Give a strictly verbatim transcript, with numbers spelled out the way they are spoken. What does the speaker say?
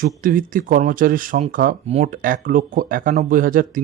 চুক্তিভিত্তিক কর্মচারীর সংখ্যা মোট এক লক্ষ একানব্বই হাজার।